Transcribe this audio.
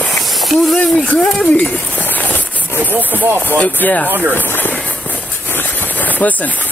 Well, let me grab it. It won't come off, but Yeah. Under it. Listen.